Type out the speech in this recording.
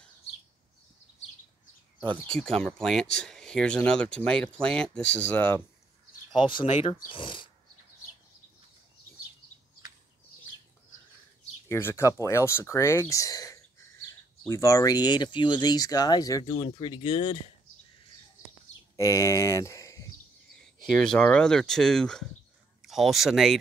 The cucumber plants. Here's another tomato plant. This is a Hossinator. Here's a couple Elsa Craigs. We've already ate a few of these guys. They're doing pretty good. And here's our other two Hossinator.